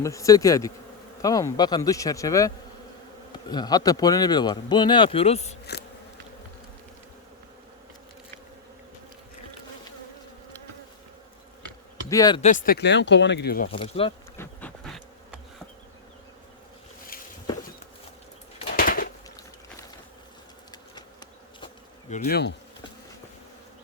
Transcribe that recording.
Silkeledik. Tamam mı? Bakın dış çerçeve, hatta poleni bile var. Bunu ne yapıyoruz? Diğer destekleyen kovana gidiyoruz arkadaşlar. Görünüyor mu?